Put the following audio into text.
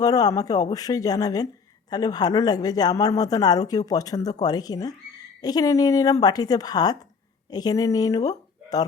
করো আমাকে অবশ্যই জানাবেন, তাহলে ভালো লাগবে যে আমার মতন আরও কেউ পছন্দ করে কি না। এখানে নিয়ে নিলাম বাটিতে ভাত, এখানে নিয়ে নেব।